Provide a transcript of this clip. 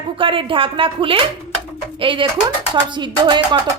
কুকারের ঢাকনা খুলে এই দেখুন সব সিদ্ধ হয়ে কত।